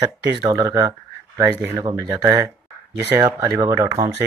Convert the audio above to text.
$36 का प्राइस देखने को मिल जाता है, जिसे आप alibaba.com से।